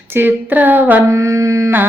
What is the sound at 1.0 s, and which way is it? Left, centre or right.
Mantra, right.